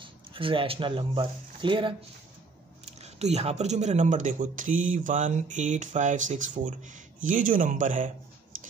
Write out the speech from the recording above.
Rational number. Clear है? तो यहाँ पर जो मेरा नंबर देखो 318564, ये जो नंबर है।